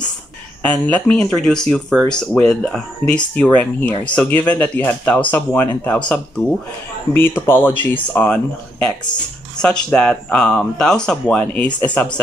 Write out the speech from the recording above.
And let me introduce you first with this theorem here. So given that you have tau sub 1 and tau sub 2 be topologies on X, such that tau sub 1 is a subset.